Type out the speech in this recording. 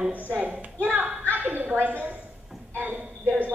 Said, you know, I can do voices. And there's